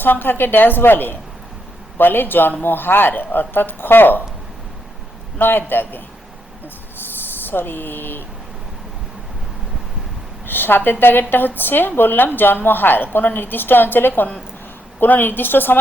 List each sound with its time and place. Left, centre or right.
0.0 s a woman's voice: left
5.4 s a woman's voice: left
7.4 s a woman's voice: left
10.4 s a woman's voice: left